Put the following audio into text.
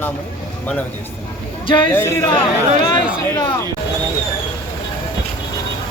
మనవి చేస్తున్నాం. జై శ్రీరామ్, జై శ్రీరామ్.